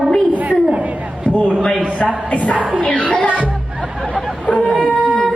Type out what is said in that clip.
ไม่เสื้อ พูดไม่ซักไอ้สัตว์ ไอ้เสื้อ